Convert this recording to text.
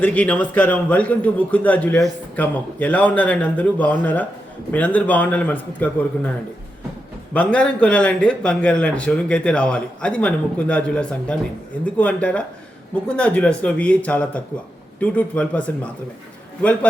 అందరికీ నమస్కారం. Welcome to Mukunda Jewellers Khammam. ఎలా ఉన్నారండి అందరూ? బాగున్నారా? మీరందరూ బాగుండాలని మనస్ఫూర్తిగా కోరుకున్నానండి. బంగారం కొనాలంటే బంగారం లాంటి షోరూమ్కి అయితే రావాలి. అది మన ముకుందా జ్యువెలర్స్ అంటాను నేను. ఎందుకు అంటారా? ముకుందా జ్యువెలర్స్లో విఏ చాలా తక్కువ, 2 to 12% మాత్రమే. 12.